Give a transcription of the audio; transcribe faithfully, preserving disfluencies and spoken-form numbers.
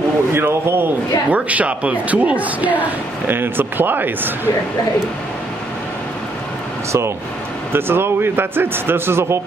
you know, whole Yeah. workshop of tools Yeah. and supplies. Yeah, right. So this is all we, that's it. This is the whole.